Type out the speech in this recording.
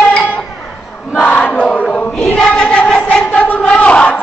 Manolo, mira que te presento a tu nuevo.